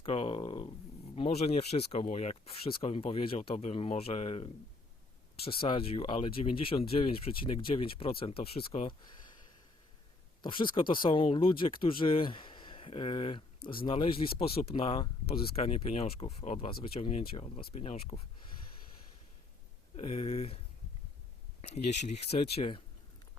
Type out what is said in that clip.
Może nie wszystko, bo jak wszystko bym powiedział, to bym może przesadził, ale 99,9% to wszystko to są ludzie, którzy znaleźli sposób na pozyskanie pieniążków od was, wyciągnięcie od was pieniążków. Jeśli chcecie